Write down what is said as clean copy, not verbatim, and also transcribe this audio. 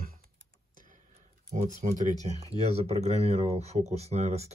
Вот смотрите, я запрограммировал фокусное расстояние.